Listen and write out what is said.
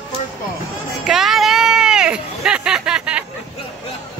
Scotty!